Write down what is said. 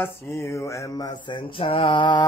S U M Messenger.